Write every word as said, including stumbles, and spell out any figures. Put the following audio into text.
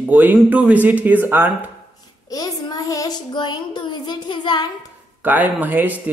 Going to visit his aunt? Is Mahesh going to visit his aunt? काय महेश?